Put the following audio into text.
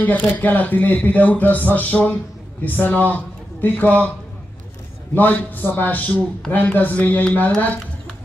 Rengeteg keleti nép ide utazhasson, hiszen a Tika nagyszabású rendezvényei mellett.